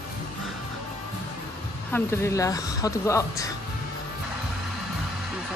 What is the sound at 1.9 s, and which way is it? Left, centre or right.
A woman's voice, centre.